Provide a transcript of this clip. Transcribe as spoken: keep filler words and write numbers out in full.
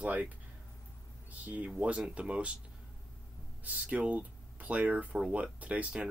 Like he wasn't the most skilled player for what today's standard.